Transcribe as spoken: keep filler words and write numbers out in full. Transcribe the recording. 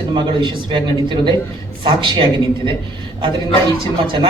ಸಿನಿಮಾಗಳು ಯಶಸ್ವಿಯಾಗಿ ನಡೀತಿರೋದೇ ಸಾಕ್ಷಿಯಾಗಿ ನಿಂತಿದೆ. ಅದರಿಂದ ಈ ಸಿನಿಮಾ ಚೆನ್ನಾಗಿ.